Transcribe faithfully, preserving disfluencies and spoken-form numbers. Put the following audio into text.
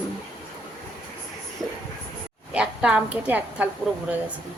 একটা আম কেটে এক থাল পুরো ভরে গেছে।